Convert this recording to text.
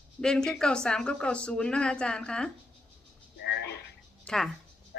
เด่นแค่93กับ90นะคะอาจารย์คะ นะ ค่ะ